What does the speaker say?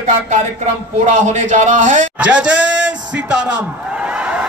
का कार्यक्रम पूरा होने जा रहा है। जय जय सीताराम।